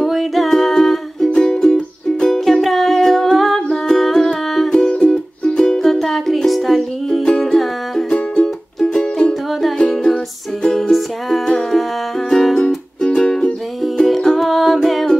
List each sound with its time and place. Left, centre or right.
0.0 s music: centre
5.9 s music: centre
13.0 s music: centre